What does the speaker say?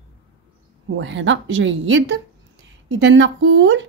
وهذا جيد. إذا نقول.